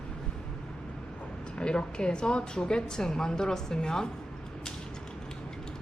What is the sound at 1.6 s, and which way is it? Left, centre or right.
A woman's voice, centre.